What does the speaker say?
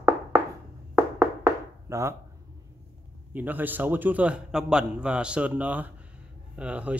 Đó, nhìn nó hơi xấu một chút thôi, nó bẩn và sơn nó hơi.